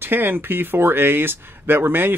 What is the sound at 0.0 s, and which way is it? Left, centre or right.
Speech, right.